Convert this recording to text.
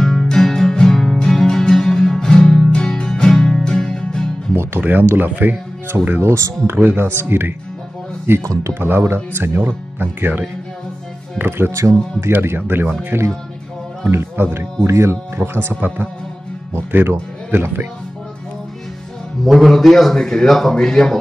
Motoreando la fe, sobre dos ruedas iré, y con tu palabra, Señor, tanquearé. Reflexión diaria del Evangelio con el Padre Uriel Rojas Zapata, motero de la fe. Muy buenos días, mi querida familia.